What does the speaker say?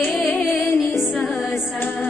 नि सा सा।